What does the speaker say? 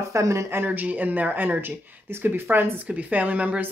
Feminine energy in their energy. These could be friends, this could be family members.